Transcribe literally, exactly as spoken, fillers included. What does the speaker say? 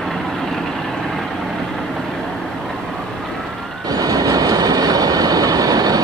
(no speech)